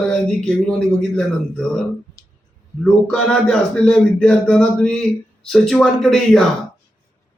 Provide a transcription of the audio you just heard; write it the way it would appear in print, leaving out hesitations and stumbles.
गांधी केविलवाणी बघितल्यानंतर लोकांना, त्या असलेल्या विद्यार्थ्यांना तुम्ही सचिवांकडे या.